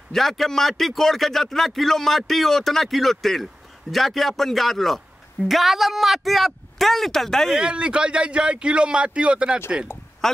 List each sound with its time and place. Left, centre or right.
0.1 s a woman's voice: centre
7.5 s a man's voice: centre
10.2 s speech: centre